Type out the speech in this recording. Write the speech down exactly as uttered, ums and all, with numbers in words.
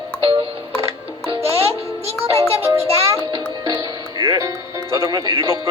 네, 띵호 반점입니다. 예, 짜장면 일곱.